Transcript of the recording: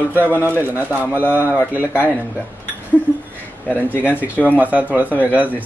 Fry बनवलेलं ना, तर आम्हाला वाटलेलं काय आहे नेमका, कारण चिकन 65 मसाला थोडासा वेगळाच दिसतो.